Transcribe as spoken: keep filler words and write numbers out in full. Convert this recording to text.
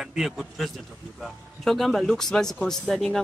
Be a good president of Uganda. Kyogamba looks baziconsideringa.